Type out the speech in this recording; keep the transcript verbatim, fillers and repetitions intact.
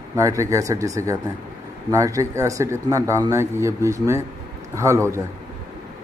Nitric acid जिसे कहते हैं। नाइट्रिक एसिड इतना डालना है कि ये बीच में हल हो जाए।